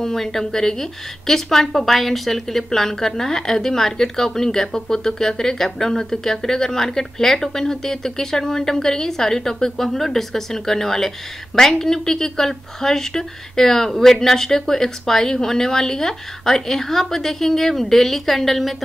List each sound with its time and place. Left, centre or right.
0.0 s a woman's voice: centre